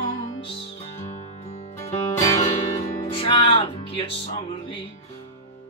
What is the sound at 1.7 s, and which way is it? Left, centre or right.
Music, centre.